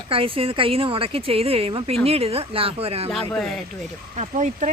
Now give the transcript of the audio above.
കയ്യിൽ നിന്ന് മുടക്കി ചെയ്ത് കഴിയുമ്പോൾ പിന്നീട് ഇത് ലാഭകരമായിട്ട് ലാഭമായിട്ട് വരും. അപ്പോൾ ഇത്ര.